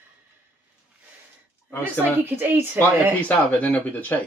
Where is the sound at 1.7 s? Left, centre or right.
Left.